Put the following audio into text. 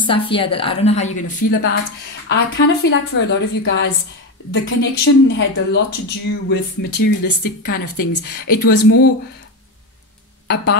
Stuff here that I don't know how you're going to feel about. I kind of feel like for a lot of you guys, the connection had a lot to do with materialistic kind of things. It was more about